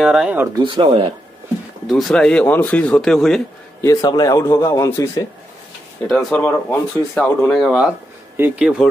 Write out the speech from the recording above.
आ रहा है। और दूसरा वायर, दूसरा ये ऑन स्विच होते हुए ये सप्लाई आउट होगा ऑन स्विच से। ये transformer on switch से आउट होने के बाद ये के।